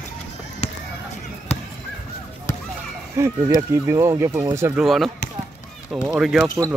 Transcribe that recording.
Jadi akibi mo gyapon mo sa duwa no. Oh, ori gyapon.